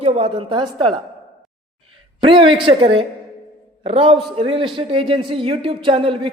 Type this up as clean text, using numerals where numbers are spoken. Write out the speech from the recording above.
ಯೋಗ್ಯವಾದಂತಹ ಸ್ಥಳ. ಪ್ರಿಯ ವೀಕ್ಷಕರೇ, Rao's real estate agency YouTube channel.